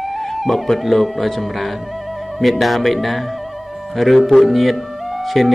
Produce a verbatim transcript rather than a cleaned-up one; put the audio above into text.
បពិតលោកដ៏ចម្រើន មាតាបិតាឬពួកញាតិជា